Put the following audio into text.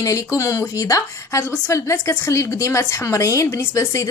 لكم ومفيدة. هاد الوصفة البنات كتخلي القديمات حمرين بالنسبة للسيدات.